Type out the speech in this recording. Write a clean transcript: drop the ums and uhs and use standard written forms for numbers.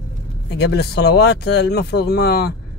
قبل الصلوات المفروض ما.